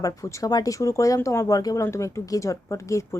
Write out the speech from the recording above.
আবার ফুচকা পার্টি শুরু করে দিলাম। তো আমার বরকে বললাম তুমি একটু গিয়ে ঝটপট গিয়ে।